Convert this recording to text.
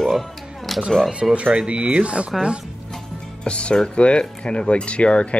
Cool as well. So we'll try these. Okay. A circlet, kind of like tiara kind.